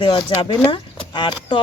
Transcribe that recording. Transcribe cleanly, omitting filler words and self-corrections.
দেওয়া যাবে না। আর টব।